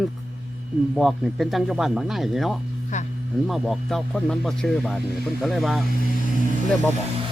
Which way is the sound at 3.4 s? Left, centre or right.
Centre.